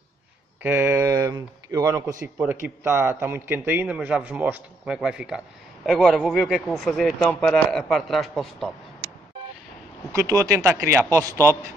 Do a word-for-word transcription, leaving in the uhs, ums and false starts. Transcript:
Que eu agora não consigo pôr aqui porque está, está muito quente ainda, mas já vos mostro como é que vai ficar. Agora vou ver o que é que vou fazer então para a parte de trás, para o stop. O que eu estou a tentar criar para o stop.